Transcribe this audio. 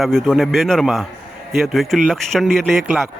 આવ્યું હતું અને બેનરમાં એ હતું. એકચ્યુઅલી લક્ષચંડી એટલે 1 લાખ.